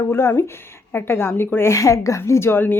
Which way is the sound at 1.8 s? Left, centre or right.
Left.